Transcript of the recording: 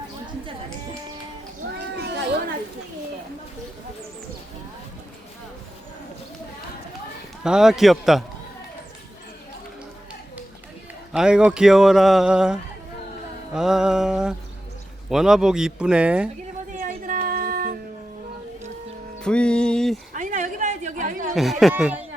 진짜 잘해. 자, 연아. 아, 귀엽다. 아이고, 귀여워라. 아, 원화복이 이쁘네. 여기를 보세요, 얘들아. 부이. 아니나 여기 봐야지, 여기 아니나. 여기.